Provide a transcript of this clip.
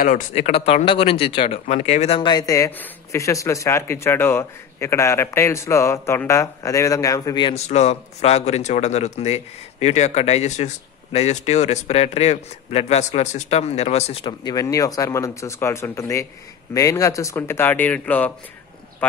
ఇక్కడ తొండ గురించి ఇచ్చాడు. మనకి ఏ విధంగా అయితే ఫిషెస్లో షార్క్ ఇచ్చాడో ఇక్కడ రెప్టైల్స్లో తొండ, అదేవిధంగా యాంఫిబియన్స్లో ఫ్రాగ్ గురించి ఇవ్వడం జరుగుతుంది. వీటి యొక్క digestive, respiratory, blood vascular system, nervous system ఇవన్నీ ఒకసారి మనం చూసుకోవాల్సి ఉంటుంది. మెయిన్గా చూసుకుంటే థర్డ్ యూనిట్లో.